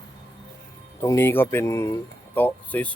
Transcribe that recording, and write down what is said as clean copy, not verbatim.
ตรงนี้ก็เป็นโต๊ะส